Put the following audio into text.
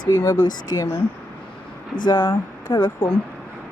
Своїми близькими, за келихом.